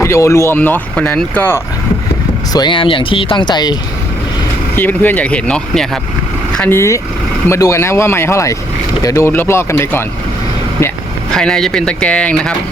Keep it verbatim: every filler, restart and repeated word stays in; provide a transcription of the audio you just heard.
วิดีโอรวมเนาะวันนั้นก็ สวยงามอย่างที่ตั้งใจ ที่เพื่อนๆอยากเห็นเนาะเนี่ยครับคันนี้มาดูกันนะว่าไมล์เท่าไหร่ เดี๋ยวดูรอบๆกันไปก่อน เนี่ยภายในจะเป็นตะแกรงนะครับ